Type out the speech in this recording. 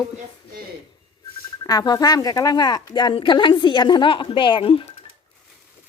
พอพามก็กำลังว่าอันกำลังเสียนนะเนาะแบ่ง